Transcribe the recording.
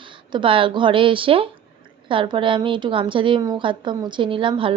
তো ঘরে এসে তারপরে আমি একটু গামছা দিয়ে মুখ হাত পা মুছে নিলাম ভালো।